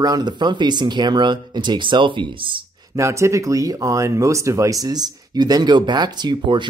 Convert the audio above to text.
Around to the front-facing camera and take selfies. Now, typically on most devices, you then go back to portrait.